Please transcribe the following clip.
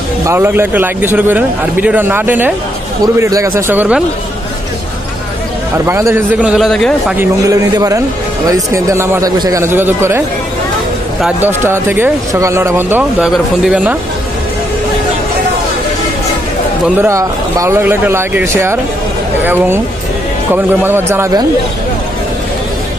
ভালো লাগলে একটা লাইক দিয়ে শুরু করেন, আর ভিডিওটা না টেনে পুরো ভিডিওটা দেখার চেষ্টা করবেন। আর বাংলাদেশের যে কোনো জেলা থেকে পাখি হোম ডেলিভারি নিতে পারেন। আমার স্ক্রিনে নাম্বার থাকবে, সেখানে যোগাযোগ করে। রাত 10টা থেকে সকাল 9টা পর্যন্ত দয়া করে ফোন দিবেন না। বন্ধুরা, ভালো লাগলে একটা লাইক, শেয়ার এবং কমেন্ট করে মতামত জানাবেন।